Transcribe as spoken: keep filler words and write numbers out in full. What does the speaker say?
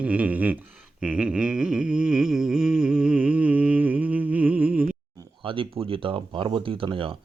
ఆదిపూజిత పార్వతీతనయ.